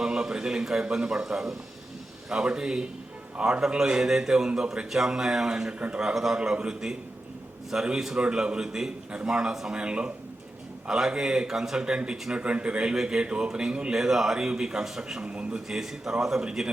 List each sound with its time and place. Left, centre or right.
0.0 s a man's voice: centre
14.0 s speech: centre
15.2 s a man's voice: right
15.7 s speech: centre